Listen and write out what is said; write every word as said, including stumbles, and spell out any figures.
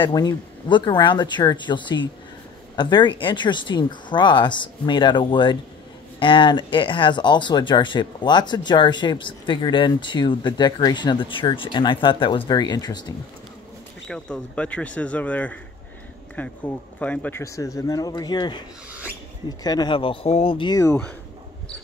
When you look around the church, you'll see a very interesting cross made out of wood, and it has also a jar shape. Lots of jar shapes figured into the decoration of the church, and I thought that was very interesting. Check out those buttresses over there. Kind of cool flying buttresses. And then over here, you kind of have a whole view.